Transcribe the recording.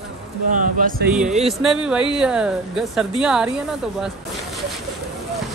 हाँ बस सही है। इसने भी भाई सर्दियाँ आ रही है ना तो बस।